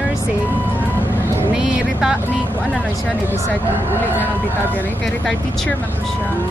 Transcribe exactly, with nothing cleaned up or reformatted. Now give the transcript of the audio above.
Nursing ni rita ni kuan na lang siya, ni decide kung uli na lang bitaw dire kay retired teacher man to siya.